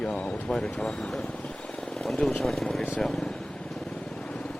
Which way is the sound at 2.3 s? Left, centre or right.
Centre.